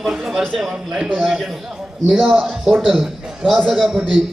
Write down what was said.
Nila hotel Rasakapatti.